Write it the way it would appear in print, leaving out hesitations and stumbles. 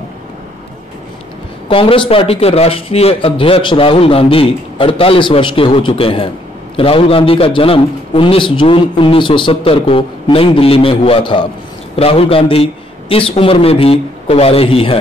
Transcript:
Congress party के राष्ट्रीय अध्यक्ष राहुल गांधी 48 वर्ष के हो चुके हैं। राहुल गांधी का जन्म 19 जून 1970 को नई दिल्ली में हुआ था। राहुल गांधी इस उम्र में भी कुंवारे ही हैं।